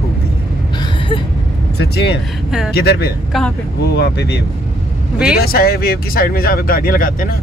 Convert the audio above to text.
सच्ची में? हाँ। किधर पे? कहाँ पे? वो वहाँ पे वेव। वेव? शायद वेव की साइड में जहाँ पे गाड़ियाँ लगाते हैं ना।